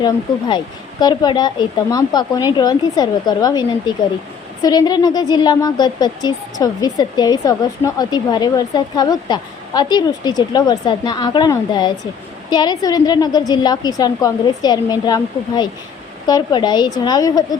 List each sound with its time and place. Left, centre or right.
0.0 s speech: centre